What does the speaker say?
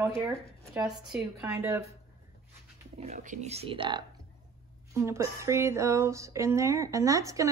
Here, just to kind of, you know, can you see that? I'm gonna put 3 of those in there, and that's gonna